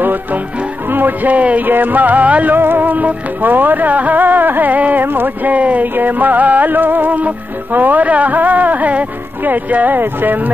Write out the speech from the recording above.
तुम। मुझे ये मालूम हो रहा है, मुझे ये मालूम हो रहा है कि जैसे।